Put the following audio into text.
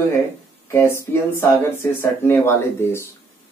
है कैस्पियन सागर से सटने वाले देश।